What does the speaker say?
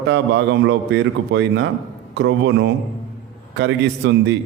భాగంలో పేరుకుపోయిన క్రొవ్వును కరిగిస్తుంది.